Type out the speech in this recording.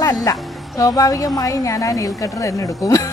അല്ല, സ്വാഭാവികമായി ഞാൻ ആ നെയിൽ കട്ടർ തന്നെ എടുക്കും.